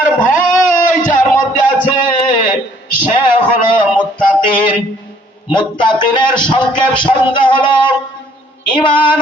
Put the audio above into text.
ভয় যার মধ্যে আছে সে হলো মুত্তাকিন। মুত্তাকিনের সংক্ষেপ সংজ্ঞা হলো ঈমান।